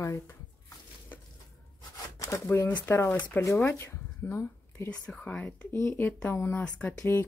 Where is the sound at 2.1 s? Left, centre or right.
Left.